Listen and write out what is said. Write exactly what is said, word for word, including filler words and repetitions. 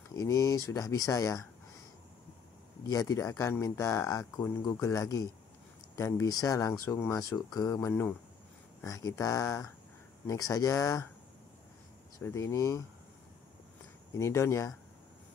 Ini sudah bisa ya. Dia tidak akan minta akun Google lagi dan bisa langsung masuk ke menu. Nah, kita next saja seperti ini. Ini down ya.